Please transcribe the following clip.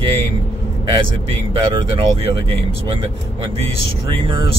Game as it being better than all the other games. When these streamers